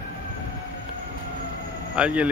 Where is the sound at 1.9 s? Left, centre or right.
Centre.